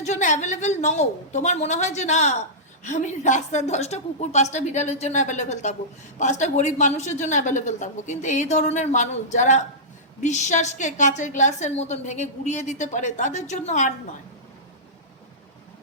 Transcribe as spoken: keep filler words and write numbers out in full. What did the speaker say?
জন্য অ্যাভেলেবেল নও। তোমার মনে হয় যে না, আমি রাস্তার দশটা কুকুর, পাঁচটা বিড়ালের জন্য অ্যাভেলেবেল থাকবো, পাঁচটা গরিব মানুষের জন্য অ্যাভেলেবেল থাকবো, কিন্তু এই ধরনের মানুষ যারা বিশ্বাসকে কাচের গ্লাসের মতন ভেঙে গুড়িয়ে দিতে পারে, তাদের জন্য আর নয়।